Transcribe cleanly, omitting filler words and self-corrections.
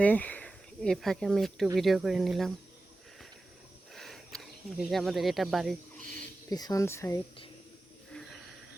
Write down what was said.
এই ফাঁকে আমি একটু ভিডিও করে নিলাম। এই যে আমাদের এটা বাড়ির পিছন সাইড।